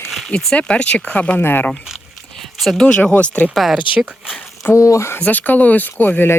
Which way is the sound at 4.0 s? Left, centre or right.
Centre.